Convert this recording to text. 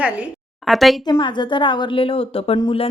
आता इथे माझं तर आवरलेलं होतं, पण मुलांचं.